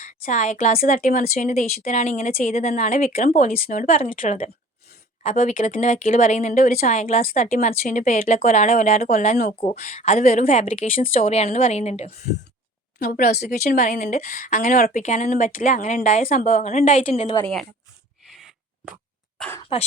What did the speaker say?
ചായ ഗ്ലാസ് തട്ടിമറിച്ചതിന്റെ ദേഷ്യത്തിനാണ് ഇങ്ങനെ ചെയ്തതെന്നാണ് വിക്രം പോലീസിനോട് പറഞ്ഞിട്ടുള്ളത്. അപ്പോൾ വിക്രത്തിന്റെ വക്കീൽ പറയുന്നുണ്ട്, ഒരു ചായ ഗ്ലാസ് തട്ടിമറിച്ചതിന്റെ പേരിലൊക്കെ ഒരാളെ ഒരാൾ കൊല്ലാൻ നോക്കുമോ, അത് വെറും ഫാബ്രിക്കേഷൻ സ്റ്റോറിയാണെന്ന് പറയുന്നുണ്ട്. അപ്പോൾ പ്രോസിക്യൂഷൻ പറയുന്നുണ്ട്, അങ്ങനെ ഉറപ്പിക്കാനൊന്നും പറ്റില്ല, അങ്ങനെ ഉണ്ടായ സംഭവങ്ങൾ ഉണ്ടായിട്ടുണ്ടെന്ന് പറയുകയാണ്. പക്ഷേ.